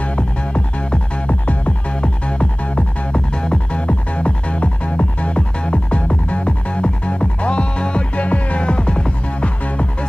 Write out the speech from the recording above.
Oh, yeah.